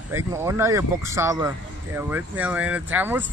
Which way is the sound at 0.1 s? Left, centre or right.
Centre.